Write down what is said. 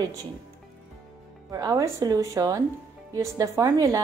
Origin. For our solution, use the formula.